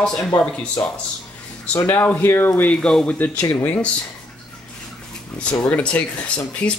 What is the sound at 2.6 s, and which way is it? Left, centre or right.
Speech, centre.